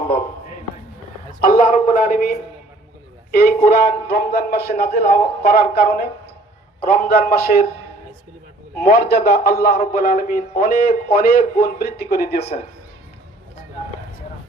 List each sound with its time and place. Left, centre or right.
1.4 s speech: left
8.8 s speech: left